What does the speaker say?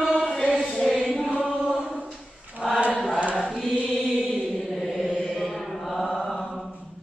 Señor, al partir el pan.